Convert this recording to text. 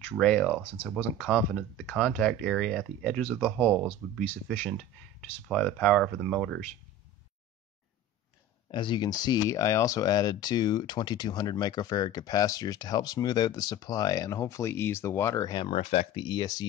Rail, since I wasn't confident that the contact area at the edges of the holes would be sufficient to supply the power for the motors. As you can see, I also added two 2200 microfarad capacitors to help smooth out the supply and hopefully ease the water hammer effect the ESC